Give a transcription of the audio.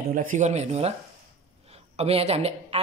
हेर्नु होला, फिगरमा हेर्नु होला। अब यहाँ चाहिँ हामीले।